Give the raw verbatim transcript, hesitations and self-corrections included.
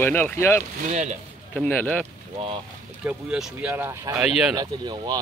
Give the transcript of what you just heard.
وهنا الخيار ثمانية آلاف. ثمانية آلاف. واه الكابويه شوية راه عيانه.